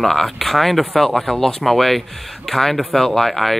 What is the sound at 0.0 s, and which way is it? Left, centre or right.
Speech, centre.